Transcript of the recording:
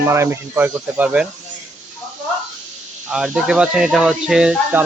মাড়াই মেশিন ক্রয় করতে পারবেন। আর দেখতে পাচ্ছেন এটা হচ্ছে।